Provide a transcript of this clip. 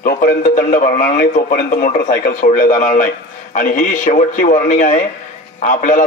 जोपर्यंत दंड भरणार नाही तोपर्यंत मोटरसायकल सोडल्या जाणार नाही आणि ही शेवटची वॉर्निंग आहे आपल्याला.